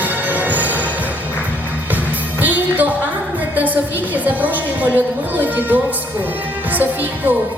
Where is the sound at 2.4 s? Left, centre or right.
Right.